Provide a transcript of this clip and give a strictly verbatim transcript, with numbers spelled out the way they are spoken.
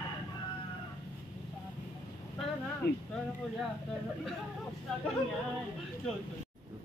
Tara na! Tara na, kuya. Tara na. Yan.